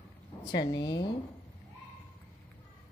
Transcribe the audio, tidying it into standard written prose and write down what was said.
चने।